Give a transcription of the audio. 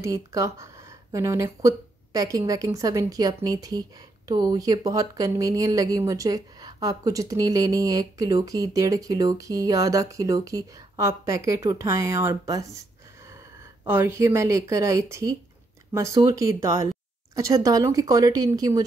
ईद का उन्होंने ख़ुद पैकिंग वैकिंग सब इनकी अपनी थी, तो ये बहुत कन्वीनियंट लगी मुझे। आपको जितनी लेनी है, 1 किलो की, 1.5 किलो की या आधा किलो की, आप पैकेट उठाएं और बस। और ये मैं लेकर आई थी मसूर की दाल। अच्छा, दालों की क्वालिटी इनकी मुझे।